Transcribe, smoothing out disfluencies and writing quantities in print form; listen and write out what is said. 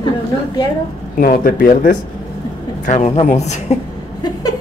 No, no me pierdo. No te pierdes. Cabrón, la Monse.